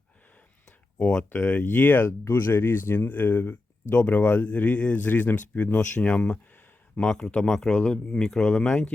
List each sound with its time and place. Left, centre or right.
0.9 s speech: centre